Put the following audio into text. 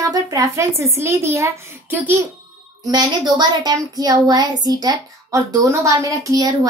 यहाँ पर प्रेफरेंस इसलिए दी है क्योंकि मैंने 2 बार अटेम्प्ट किया हुआ है सीटेट और दोनों बार मेरा क्लियर हुआ।